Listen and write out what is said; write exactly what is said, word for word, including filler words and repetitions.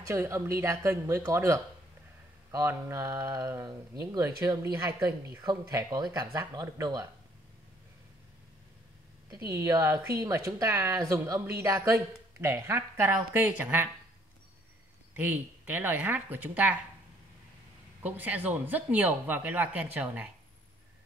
Chơi âm ly đa kênh mới có được. Còn uh, những người chơi âm ly hai kênh thì không thể có cái cảm giác đó được đâu ạ. Thế thì uh, khi mà chúng ta dùng âm ly đa kênh để hát karaoke chẳng hạn, thì cái lời hát của chúng ta cũng sẽ dồn rất nhiều vào cái loa Kencher này.